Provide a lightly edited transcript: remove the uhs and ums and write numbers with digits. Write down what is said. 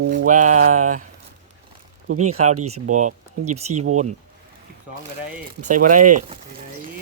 ว่า กูมีข่าวดีสิบอก มัน 24 โวลต์ 12 ก็ได้ ใส่บ่ได้ ใส่ได้